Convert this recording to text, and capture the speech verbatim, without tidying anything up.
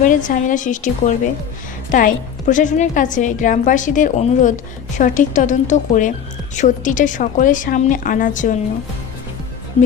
ঝামেলা সৃষ্টি করবে। তাই প্রশাসনের কাছে গ্রামবাসীদের অনুরোধ, সঠিক তদন্ত করে সত্যিটা সকলের সামনে আনার জন্য।